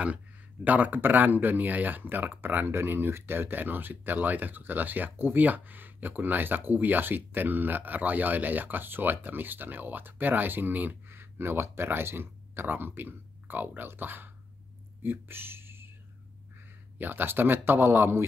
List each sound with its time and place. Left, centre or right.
0.7 s speech: right
17.0 s speech: right